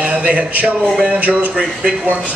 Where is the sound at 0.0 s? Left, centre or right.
Right.